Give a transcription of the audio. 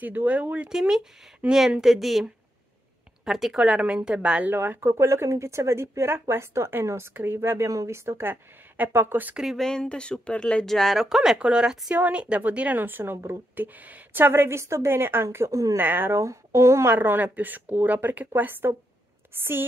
Due ultimi, niente di particolarmente bello, ecco, quello che mi piaceva di più era questo e non scrive, abbiamo visto che è poco scrivente, super leggero. Come colorazioni, devo dire, non sono brutti. Ci avrei visto bene anche un nero o un marrone più scuro, perché questo sì.